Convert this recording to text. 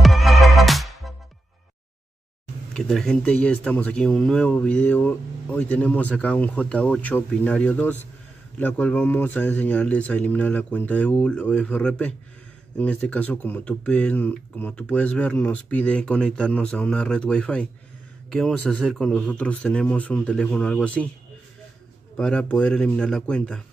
¿Qué tal, gente? Ya estamos aquí en un nuevo video. Hoy tenemos acá un J8 binario 2, la cual vamos a enseñarles a eliminar la cuenta de Google o FRP. En este caso, como tú puedes ver, nos pide conectarnos a una red Wi-Fi. ¿Qué vamos a hacer cuando nosotros tenemos un teléfono o algo así para poder eliminar la cuenta?